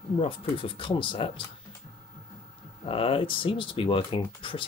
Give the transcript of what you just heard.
rough proof of concept. It seems to be working pretty